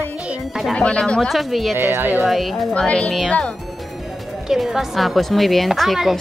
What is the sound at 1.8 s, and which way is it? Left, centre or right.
Speech, right.